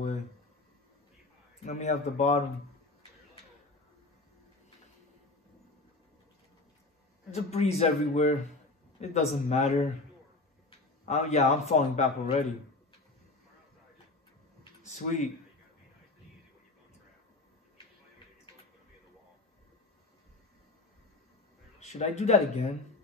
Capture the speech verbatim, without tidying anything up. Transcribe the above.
Way. Let me have the bottom. Debris everywhere. It doesn't matter. Uh, yeah, I'm falling back already. Sweet. Should I do that again?